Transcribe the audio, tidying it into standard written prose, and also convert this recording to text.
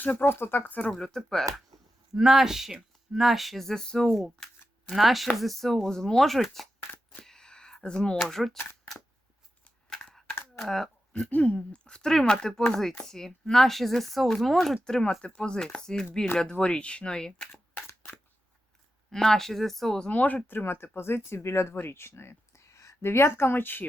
Не просто так це роблю. Тепер наші ЗСУ зможуть втримати позиції. Наші ЗСУ зможуть тримати позиції біля Дворічної. Наші ЗСУ зможуть тримати позиції біля Дворічної. Дев'ятка мечів.